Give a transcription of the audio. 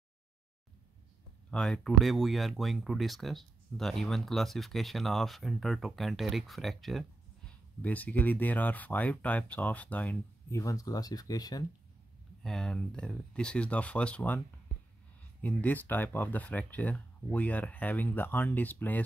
Today we are going to discuss the Evans classification of intertrochanteric fracture. Basically there are five types of the Evans classification, and this is the first one. In this type of the fracture we are having the undisplaced